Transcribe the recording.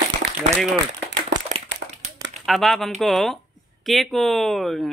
Very good. अब आप हमको के को।